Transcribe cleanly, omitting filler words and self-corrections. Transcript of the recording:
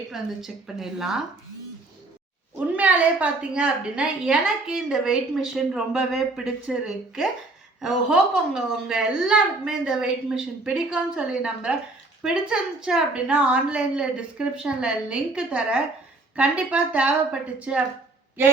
வந்து செக் பண்ணிடலாம். உண்மையாலே பார்த்தீங்க அப்படின்னா எனக்கு இந்த வெயிட் மிஷின் ரொம்பவே பிடிச்சிருக்கு. ஹோப் உங்கள் எல்லாருக்குமே இந்த வெயிட் மிஷின் பிடிக்கும்னு சொல்லி நம்புகிறேன். பிடிச்சிருந்துச்சு அப்படின்னா ஆன்லைனில் டிஸ்கிரிப்ஷனில் லிங்க் தரேன். கண்டிப்பாக தேவைப்பட்டுச்சு.